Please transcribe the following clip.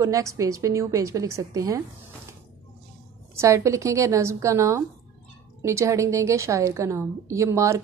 Next page पे, new page पे लिख सकते हैं। साइड पे लिखेंगे नज़्म का नाम, नीचे हेडिंग देंगे शायर का नाम। ये मार्क।